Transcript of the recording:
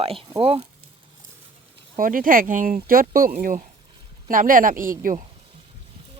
โอ้ พอดีแท็กแห่งจดปึ้มอยู่ นับแล้วนับอีกอยู่